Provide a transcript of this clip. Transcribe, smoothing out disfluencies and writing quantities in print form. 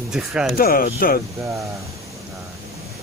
Отдыхаешь. Да.